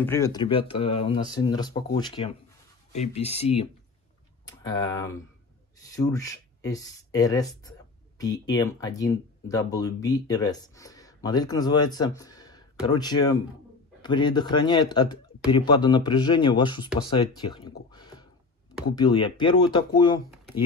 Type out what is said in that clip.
Привет, ребят, у нас сегодня на распаковочке APC Surge Arrest PM1WB RS. Моделька называется, короче, предохраняет от перепада напряжения, вашу спасает технику. Купил я первую такую.